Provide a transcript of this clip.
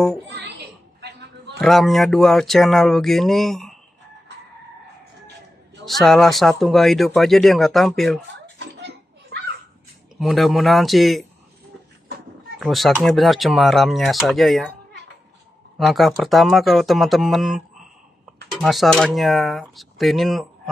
RAM-nya dual channel begini, salah satu nggak hidup aja dia nggak tampil. Mudah-mudahan sih rusaknya benar cuma RAM-nya saja ya. Langkah pertama kalau teman-teman masalahnya seperti ini,